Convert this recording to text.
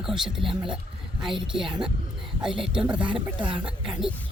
ആഘോഷത്തിൽ നമ്മൾ ആയിരിക്കുകയാണ്. അതിലേറ്റവും പ്രധാനപ്പെട്ടതാണ് കണി.